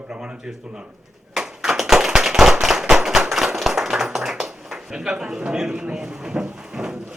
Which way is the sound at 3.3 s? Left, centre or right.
Centre.